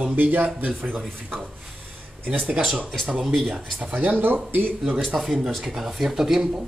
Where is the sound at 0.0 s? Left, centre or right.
Right.